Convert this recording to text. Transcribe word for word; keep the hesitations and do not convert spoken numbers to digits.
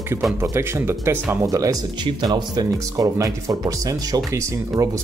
Occupant protection, the Tesla Model S achieved an outstanding score of ninety-four percent, showcasing robust